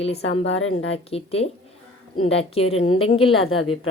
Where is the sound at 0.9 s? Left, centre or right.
Left.